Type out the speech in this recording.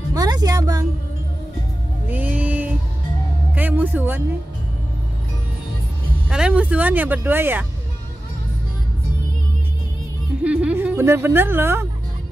Mana si abang? Nih, kayak musuhan nih. Kalian musuhan ya berdua ya? Bener-bener loh.